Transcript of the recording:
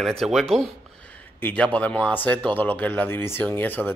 En este hueco y ya podemos hacer todo lo que es la división y eso de